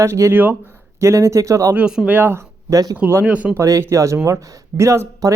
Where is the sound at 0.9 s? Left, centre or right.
Right.